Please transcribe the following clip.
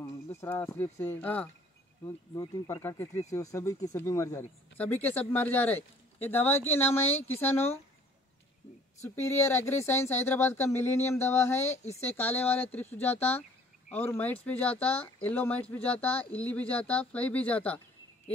दूसरा थ्रिप्स है। हाँ। दो तीन प्रकार के थ्रिप्स है, वो सभी के सभी मर जा रहे। सभी के सब मर जा रहे। ये दवा के नाम है किसानों, superior agree science Hyderabad का मिलेनियम दवा है। इससे काले वाले थ्रिप्स जाता और माइट्स भी जाता, येलो माइट्स भी जाता, इल्ली भी जाता, फ्लाई भी जाता।